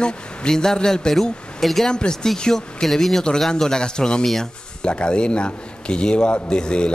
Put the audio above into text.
Brindarle al Perú el gran prestigio que le viene otorgando la gastronomía. La cadena que lleva desde